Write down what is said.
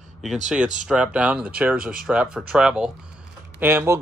You can see it's strapped down and the chairs are strapped for travel. And we'll